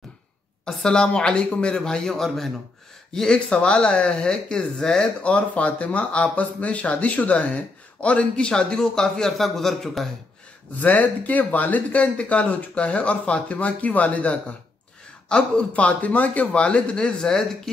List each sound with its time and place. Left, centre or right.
0.7 s speech: centre
5.2 s speech: left; by 10.0 s centre
10.8 s speech: left
15.2 s speech: centre
15.7 s speech: left
16.5 s speech: left